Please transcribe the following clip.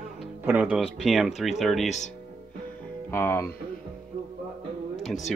Put it with those PM330s. And see